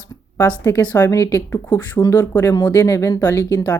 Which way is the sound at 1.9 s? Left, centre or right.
Left.